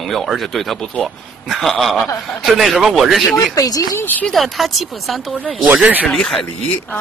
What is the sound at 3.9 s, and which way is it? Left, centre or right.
Speech, left.